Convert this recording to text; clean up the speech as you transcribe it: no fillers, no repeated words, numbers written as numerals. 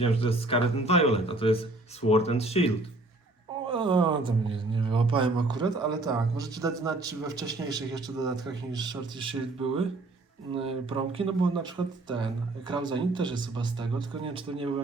Że to jest Scarlet and Violet, a to jest Sword and Shield. O, tam nie wyłapałem akurat, ale tak, możecie dać znać, czy we wcześniejszych jeszcze dodatkach niż Sword i Shield były promki, no bo na przykład ten Krausenit też jest chyba z tego, tylko nie wiem, czy to nie był.